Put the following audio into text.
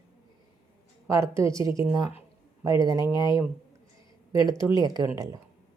വറുത്ത് വെച്ചിരിക്കുന്ന വഴുതനങ്ങായും വെളുത്തുള്ളിയൊക്കെ ഉണ്ടല്ലോ.